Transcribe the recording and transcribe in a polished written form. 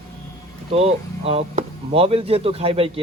তো মবিল যেহেতু খাই বাইকে।